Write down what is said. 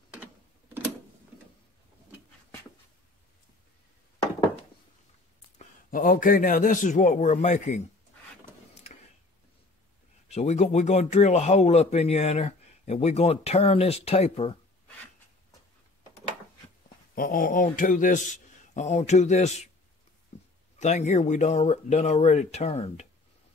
Okay, now this is what we're making. So we're going to drill a hole up in yonder, and we're going to turn this taper onto this thing here we done already turned.